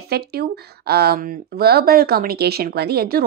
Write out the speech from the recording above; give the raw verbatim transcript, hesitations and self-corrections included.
Effective verbal கம்யூனிகேஷனுக்கு வந்து எது?